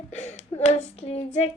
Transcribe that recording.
Başlayacak.